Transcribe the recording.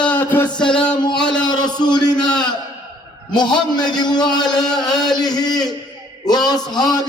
Vesselamu ala Resulina Muhammedin ve ala alihi ve ashabihi.